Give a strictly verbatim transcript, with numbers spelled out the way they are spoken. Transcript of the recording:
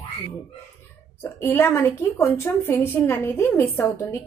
So ఇలా మనకి కొంచెం ఫినిషింగ్ అనేది మిస్ అవుతుంది.